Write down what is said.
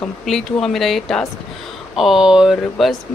Complete हुआ मेरा ये टास्क। और बस।